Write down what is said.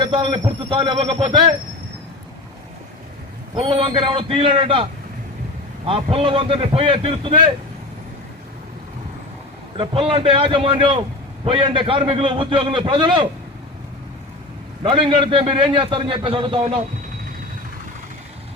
జీతాలని పూర్తి స్థాయిలో ఇవ్వకపోతే పుల్ల వంకర ఎవడో తీయలేడట. ఆ పుల్ల వంకరని పొయ్యే తీరుస్తుంది. ఇక్కడ పుల్ల అంటే యాజమాన్యం, పొయ్యి అంటే కార్మికులు, ఉద్యోగులు, ప్రజలు. నడుం కడితే మీరు ఏం చేస్తారని చెప్పేసి అడుగుతా ఉన్నాం.